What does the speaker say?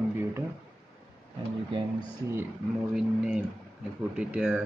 Computer, and you can see movie name. I put it.